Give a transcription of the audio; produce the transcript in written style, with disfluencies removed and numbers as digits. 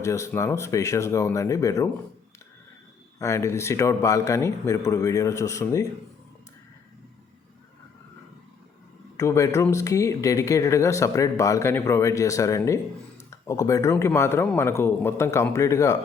చేస్తున్నాను. స్పేషియస్గా ఉందండి బెడ్రూమ్. అండ్ ఇది సిట్అవుట్ బాల్కనీ మీరు ఇప్పుడు వీడియోలో చూస్తుంది. 2 బెడ్రూమ్స్కి డెడికేటెడ్గా separate balcony provide చేశారండి. ఒక బెడ్రూమ్కి మాత్రం మనకు మొత్తం కంప్లీట్గా.